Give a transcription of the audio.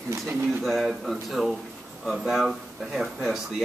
Continue that until about half past the